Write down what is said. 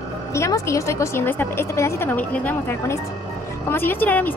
Digamos que yo estoy cosiendo este pedacito, les voy a mostrar con esto. Como si yo estirara mis